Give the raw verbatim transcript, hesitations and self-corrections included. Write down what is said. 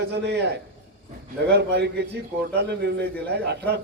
नाही आहे. नगरपालिकेची कोर्टाने निर्णय दिलाय अठरा.